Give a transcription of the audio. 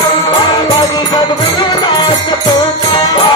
बाबाजी सद्गुरुदास तुका.